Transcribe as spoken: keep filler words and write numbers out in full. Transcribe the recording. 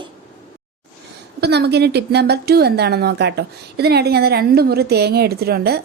അപ്പോൾ നമുക്കിനി tip number two എന്താണെന്ന് നോക്കാം കേട്ടോ. ഇതിനായിട്ട് ഞാൻ രണ്ട് മുറി തേങ്ങ എടുത്തിട്ടുണ്ട്.